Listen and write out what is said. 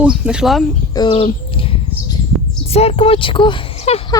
Знайшла церквочку.